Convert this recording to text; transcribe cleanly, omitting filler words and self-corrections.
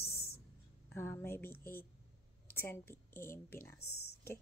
Maybe 8, 10 p.m. Pinas. Okay.